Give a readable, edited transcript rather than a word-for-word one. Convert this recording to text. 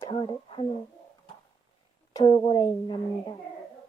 별, 하늘, 돌고래입니다.